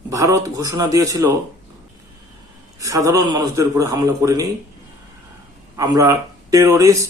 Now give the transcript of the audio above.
ভারত ঘোষণা দিয়েছিল, সাধারণ মানুষদের উপরে হামলা করিনি, আমরা টেরোরিস্ট।